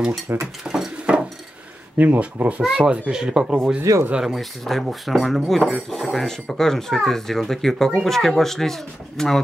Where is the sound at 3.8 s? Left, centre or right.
Right.